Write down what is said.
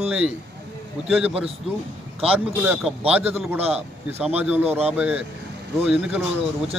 ఉత్తేజపరుస్తూ కార్మికుల యొక్క బాధ్యతలు కూడా ఈ సమాజంలో రాబోయే ఎన్నికలు వచ్చే.